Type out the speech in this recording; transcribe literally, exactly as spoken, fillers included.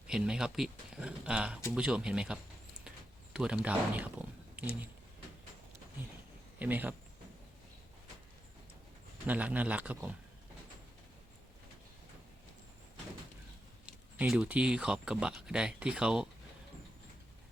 เห็นไหมครับพี่ อ่า คุณผู้ชมเห็นไหมครับ ตัวดำๆนี่ครับผม นี่นี่ นี่เห็นไหมครับ น่ารักน่ารักครับผม ให้ดูที่ขอบกระบะก็ได้ที่เขา